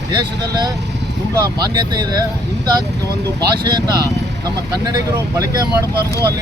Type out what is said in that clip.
ದೇಶದಲ್ಲೇ ತುಂಬ ಮಾನ್ಯತೆ ಇದೆ. ಇಂಥ ಒಂದು ಭಾಷೆಯನ್ನು ನಮ್ಮ ಕನ್ನಡಿಗರು ಬಳಕೆ ಮಾಡಬಾರ್ದು. ಅಲ್ಲಿ.